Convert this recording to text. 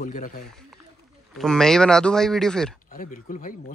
खोल के रखा है। तो मैं ही बना दूं भाई वीडियो फिर? अरे बिल्कुल भाई।